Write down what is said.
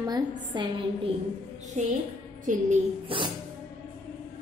Number 17, Sheikh Chilli.